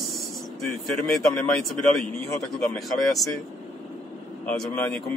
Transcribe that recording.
Ty firmy tam nemají, co by dali jinýho, tak to tam nechali asi. Ale zrovna někomu.